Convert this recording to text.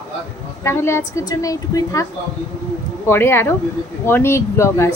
তাহলে আজকের জন্য এইটুকুই থাক, পরে আরও অনেক ব্লগ আসবে।